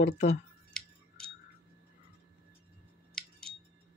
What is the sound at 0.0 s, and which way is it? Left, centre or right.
Speech, left.